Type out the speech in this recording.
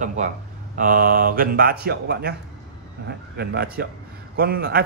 Tầm khoảng gần 3 triệu các bạn nhé. Đấy, gần 3 triệu. Con.